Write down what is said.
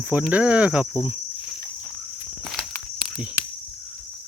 ฝนเด้อครับผม พี่